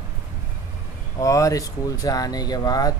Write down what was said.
और स्कूल से आने के बाद।